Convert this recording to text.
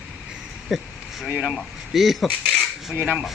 มาอยู่นำบ่ Iyo. มาอยู่นำบ่